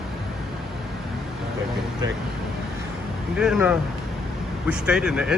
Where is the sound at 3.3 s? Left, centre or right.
Centre.